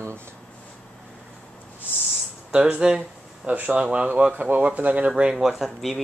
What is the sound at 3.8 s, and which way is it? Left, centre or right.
Speech, right.